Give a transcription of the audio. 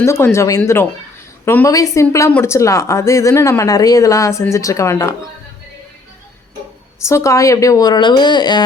வந்து கொஞ்சம் வெந்துடும். ரொம்பவே சிம்பிளாக முடிச்சிடலாம். அது இதுன்னு நம்ம நிறைய இதெல்லாம் செஞ்சிட்ருக்க வேண்டாம். ஸோ காய் அப்படியே ஓரளவு.